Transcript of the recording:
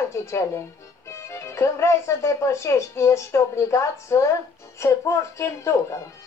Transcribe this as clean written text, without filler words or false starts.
Altcele. Când vrei să depășești, ești obligat să porți centură.